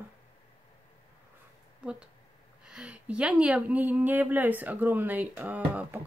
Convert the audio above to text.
Вот. Я не являюсь огромной.